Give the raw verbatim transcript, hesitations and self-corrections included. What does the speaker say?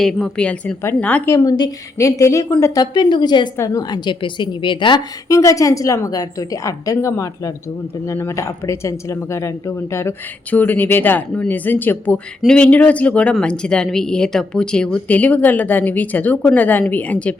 మోపియాల్సిన పని నాకేముంది, నేను తెలియకుండా తప్పెందుకు చేస్తాను అని చెప్పేసి నివేద ఇంకా చంచలమ్మ గారితో అడ్డంగా మాట్లాడుతూ ఉంటుందన్నమాట. అప్పుడే చంచలమ్మ గారు అంటూ ఉంటారు, చూడు నివేద, నువ్వు నిజం చెప్పు, నువ్వు ఎన్ని రోజులు కూడా మంచిదానివి, ఏ తప్పు చేయవు, తెలివిగలదానివి, చదువుకున్న దానివి అని చెప్పి.